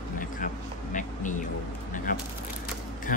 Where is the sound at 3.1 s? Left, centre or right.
Left.